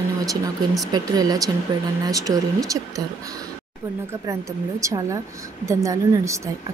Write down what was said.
వచ్చిన ఒక ఇన్స్పెక్టర్ ఎలా చనిపోయాడు అన్న స్టోరీని చెప్తారు. పొన్నూక ప్రాంతంలో చాలా దందాలు నడుస్తాయి.